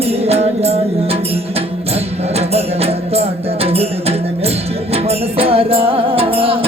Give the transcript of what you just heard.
ನನ್ನ ಮಗನ ತೋಟದ ಹುಡುಗಿನ ಮೆಚ್ಚಿದ ಮನಸಾರ.